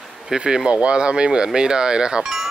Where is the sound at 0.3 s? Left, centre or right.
Right.